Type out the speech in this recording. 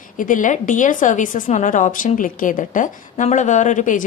ഇതിൽ DL services എന്ന് പറഞ്ഞൊരു ഓപ്ഷൻ ക്ലിക്ക് ചെയ്തിട്ട് നമ്മൾ വേറൊരു പേജ്.